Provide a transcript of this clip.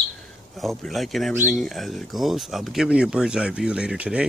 I hope you're liking everything as it goes. I'll be giving you a bird's eye view later today.